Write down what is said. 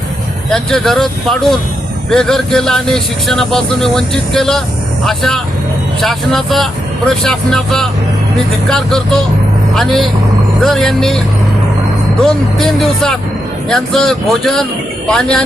त्यांचे घर पाडून बेघर केलं आणि शिक्षणापासून वंचित केलं. अशा शासनाचा, प्रशासनाचा मी धिक्कार करतो आणि जर यांनी 2-3 दिवसात यांचं भोजन पाणी आणि